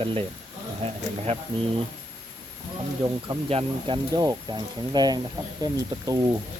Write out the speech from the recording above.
ตนเลสนะฮะเห็นไหมครับมี ค้ำยงค้ำยันกันโยกอย่างแข็งแรงนะครับ ก็มีประตู